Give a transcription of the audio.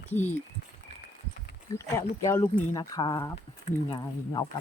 ที่ ลูกแก้วลูกแก้วลูกนี้นะครับนี่ไงเงาก